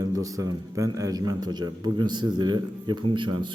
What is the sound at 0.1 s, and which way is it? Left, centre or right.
A man's voice, centre.